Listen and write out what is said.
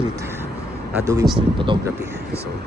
Doing street photography. So,